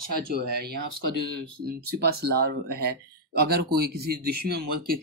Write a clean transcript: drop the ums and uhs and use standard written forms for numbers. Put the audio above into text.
जो है या उसका जो सिपह सालार है, अगर कोई किसी दुश्मन मुल्क के।